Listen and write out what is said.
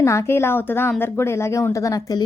నాకే ఇలా అవుతుందా, అందరికి కూడా ఇలాగే ఉంటుందా నాకు తెలియదు.